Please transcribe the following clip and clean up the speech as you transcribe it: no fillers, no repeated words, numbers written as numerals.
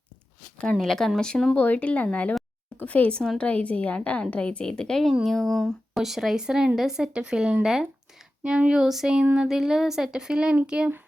കണ്ണിലെ കൺമഷിയൊന്നും പോയിട്ടില്ല, എന്നാലും ഫേസ് ഒന്ന് ട്രൈ ചെയ്യാം കേട്ടോ. ട്രൈ ചെയ്ത് കഴിഞ്ഞു. മോയ്സ്ചറൈസർ ഉണ്ട് സെറ്റഫിലിന്റെ. ഞാൻ യൂസ് ചെയ്യുന്നതിൽ സെറ്റഫിൽ എനിക്ക്.